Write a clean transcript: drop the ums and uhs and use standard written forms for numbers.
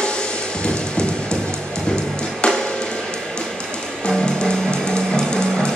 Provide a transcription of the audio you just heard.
(no speech)